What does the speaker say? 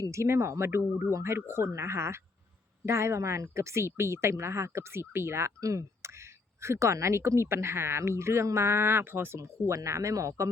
สิ่งที่แม่หมอมาดูดวงให้ทุกคนนะคะ ได้ประมาณเกือบ4 ปีเต็มแล้วค่ะ เกือบ4 ปีแล้ว คือก่อนหน้านี้ก็มีปัญหามีเรื่องมาก พอสมควรนะแม่หมอก็